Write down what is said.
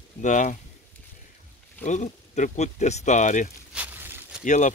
Da. A trecut testare. El a